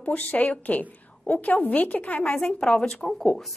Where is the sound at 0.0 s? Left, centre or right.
Left.